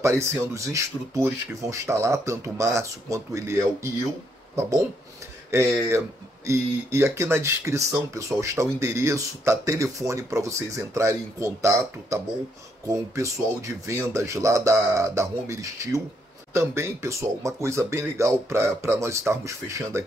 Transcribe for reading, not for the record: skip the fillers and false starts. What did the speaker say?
Aparecendo os instrutores que vão estar lá, tanto o Márcio quanto o Eliel e eu, tá bom? E aqui na descrição, pessoal, está o endereço, tá telefone para vocês entrarem em contato, tá bom? Com o pessoal de vendas lá da Homer Steel. Também, pessoal, uma coisa bem legal para nós estarmos fechando aqui.